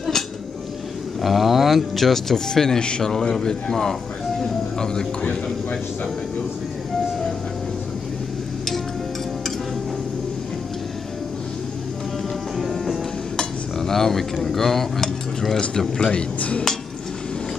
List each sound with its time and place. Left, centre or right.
1.2 s speech: centre
2.8 s speech: left
4.4 s a sound: centre
12.6 s music: centre
13.7 s speech: centre
16.1 s speech: left